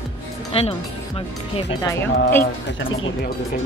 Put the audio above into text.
Ano? Mag-heavy tayo? Ay, sige. Kasi naman po, order kayo.